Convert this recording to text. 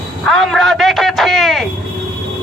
আমরা দেখেছি।